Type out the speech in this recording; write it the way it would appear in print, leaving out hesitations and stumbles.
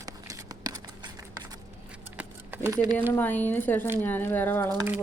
ഈ ചെടിയൊന്നും വാങ്ങിയതിന് ശേഷം ഞാൻ വേറെ വളമൊന്നും.